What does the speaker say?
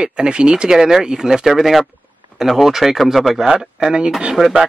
And if you need to get in there, you can lift everything up and the whole tray comes up like that, and then you can just put it back.